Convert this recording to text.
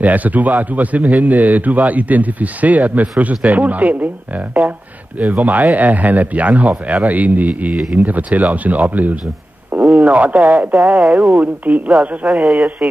Ja, så du var simpelthen du var identificeret med fødselsdagen. Fuldstændig, ja. Hvor meget af Hanna Bjarnhof er der egentlig i hende, der fortæller om sin oplevelse? Nå, der er jo en del, og så havde jeg.